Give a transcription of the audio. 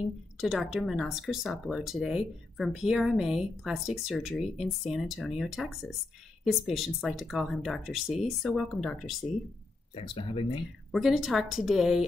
To Dr. Minas Chrysopoulo today from PRMA Plastic Surgery in San Antonio, Texas. His patients like to call him Dr. C, so welcome, Dr. C. Thanks for having me. We're going to talk today.